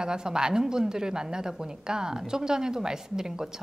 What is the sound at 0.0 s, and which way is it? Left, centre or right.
A woman's voice, centre.